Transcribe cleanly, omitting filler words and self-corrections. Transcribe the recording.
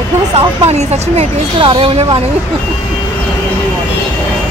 इतना साफ पानी, सच में टेस्ट करा रहे हैं मुझे पानी।